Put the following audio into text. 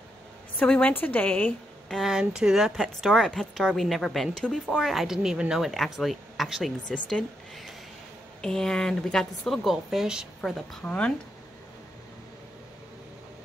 So we went today and to the pet store, a pet store we'd never been to before. I didn't even know it actually existed. And we got this little goldfish for the pond.